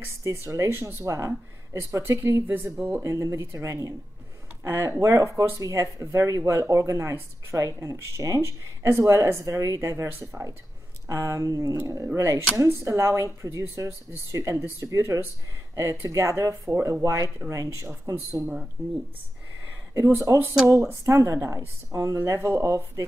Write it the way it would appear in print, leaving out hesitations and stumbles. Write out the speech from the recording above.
These relations were is particularly visible in the Mediterranean, where of course we have very well organized trade and exchange, as well as very diversified relations, allowing producers and distributors to gather for a wide range of consumer needs. It was also standardized on the level of the